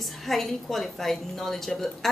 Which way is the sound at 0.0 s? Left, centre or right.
Centre.